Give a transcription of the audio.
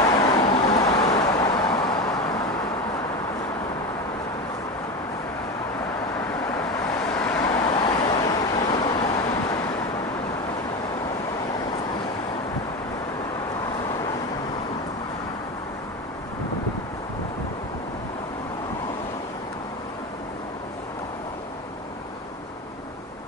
(no speech)